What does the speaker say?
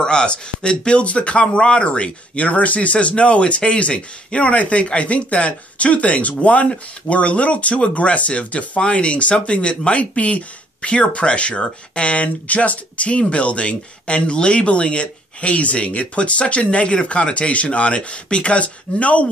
Us. It builds the camaraderie. University says, no, it's hazing. You know what I think? I think that two things. One, we're a little too aggressive defining something that might be peer pressure and just team building and labeling it hazing. It puts such a negative connotation on it because no